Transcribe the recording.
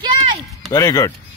Very good.